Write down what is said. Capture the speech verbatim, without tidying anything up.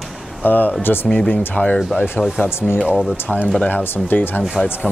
Uh, just me being tired, but I feel like that's me all the time, but I have some daytime flights coming.